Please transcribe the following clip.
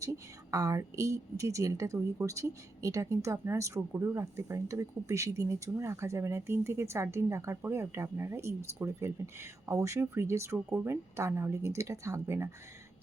আর এই যে জেলটা তৈরি করছি এটা কিন্তু আপনারা স্টোর করেও রাখতে পারেন, তবে খুব বেশি দিনের জন্য রাখা যাবে না। 3 থেকে 4 দিন রাখার পরে এটা আপনারা ইউজ করে ফেলবেন। অবশ্যই ফ্রিজে স্টোর করবেন, তা না হলে কিন্তু এটা থাকবে না।